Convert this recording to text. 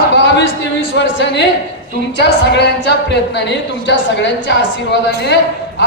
22-23 वर्षांनी तुमच्या सगळ्यांच्या प्रयत्नाने, तुमच्या सगळ्यांच्या आशीर्वादाने.